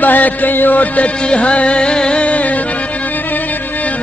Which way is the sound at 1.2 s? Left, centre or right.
Left.